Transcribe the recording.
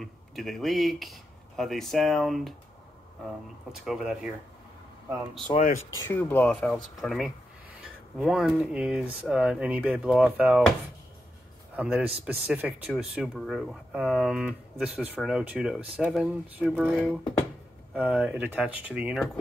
Do they leak? How they sound? Let's go over that here. So I have two blow-off valves in front of me. One is an eBay blow-off valve that is specific to a Subaru. This was for an 02 to 07 Subaru. It attached to the intercooler.